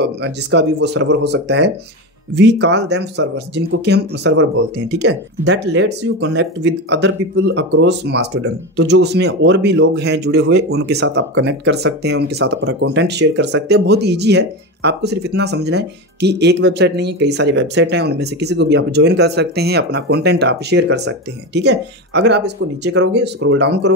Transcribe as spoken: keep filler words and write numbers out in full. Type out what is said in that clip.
जिसका भी वो सर्वर हो सकता है। We call them servers, जिनको कि हम सर्वर बोलते हैं, ठीक है। That lets you connect with other people across Mastodon. तो जो उसमें और भी लोग हैं जुड़े हुए, उनके साथ आप कनेक्ट कर सकते हैं, उनके साथ अपना कंटेंट शेयर कर सकते हैं। बहुत ईजी है, आपको सिर्फ इतना समझना है कि एक वेबसाइट नहीं है, कई सारी वेबसाइट हैं, उनमें से किसी को भी आप ज्वाइन कर सकते हैं, अपना कंटेंट आप शेयर कर सकते हैं, ठीक है। अगर आप इसको नीचे करोगे, स्क्रॉल डाउन करोगे।